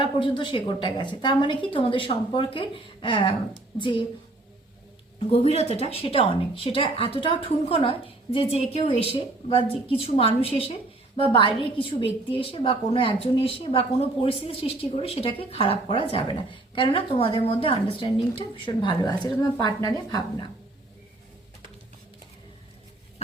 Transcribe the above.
পর্যন্ত শেকড়টা গেছে। তার মানে কি, তোমাদের সম্পর্কের যে গভীরতাটা সেটা অনেক, সেটা এতটাও ঠুনকো নয় যে যে কেউ এসে বা কিছু মানুষ এসে বা বাইরের কিছু ব্যক্তি এসে বা কোনো একজন এসে বা কোনো পরিস্থিতি সৃষ্টি করে সেটাকে খারাপ করা যাবে না। কেননা তোমাদের মধ্যে আন্ডারস্ট্যান্ডিংটা ভীষণ ভালো আছে, এটা তোমার পার্টনারের ভাবনা।